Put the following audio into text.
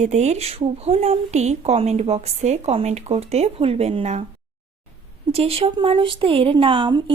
নিজেদের শুভ নামটি কমেন্ট বক্সে কমেন্ট করতে ভুলবেন না। যেসব মানুষদের নাম